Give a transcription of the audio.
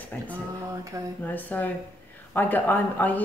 Expensive. Oh, okay. You know, so I.